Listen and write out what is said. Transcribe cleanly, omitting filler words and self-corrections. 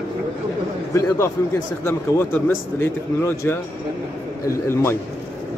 بالإضافة يمكن استخدامها ك water mist اللي هي تكنولوجيا المي.